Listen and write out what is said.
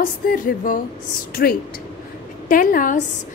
The river straight. Tell us.